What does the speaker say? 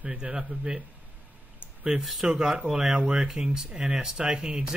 Move that up a bit. We've still got all our workings and our staking.